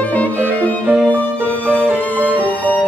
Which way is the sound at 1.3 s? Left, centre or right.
Right.